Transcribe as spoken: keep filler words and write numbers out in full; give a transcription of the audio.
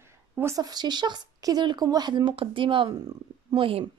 وصف شي شخص كيدير لكم واحد المقدمة مهم.